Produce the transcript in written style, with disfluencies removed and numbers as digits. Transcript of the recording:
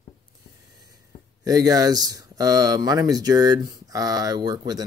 Hey guys, my name is Jared. I work with an